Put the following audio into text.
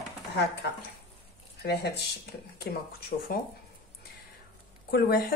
هكا على هذا الشكل كما تشوفوا، كل واحد.